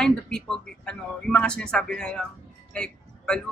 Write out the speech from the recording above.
The people, ano, yung mga sinasabi na lang, like,